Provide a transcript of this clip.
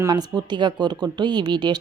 మనస్ఫూర్తిగా కోరుకుంటూ ఈ వీడియో.